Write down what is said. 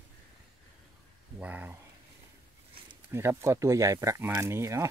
ว้าว นี่ครับก็ตัวใหญ่ประมาณนี้เนาะ